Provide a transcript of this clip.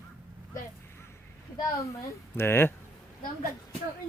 네. 그 다음은 네. 넘가.